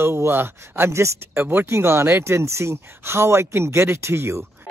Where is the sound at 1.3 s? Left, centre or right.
Right.